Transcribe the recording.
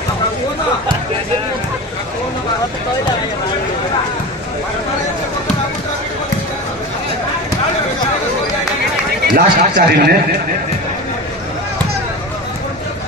Last 4 minute.